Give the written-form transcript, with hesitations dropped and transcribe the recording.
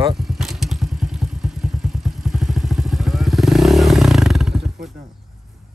Put your foot down.